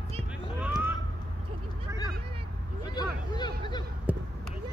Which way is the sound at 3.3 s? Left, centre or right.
Centre.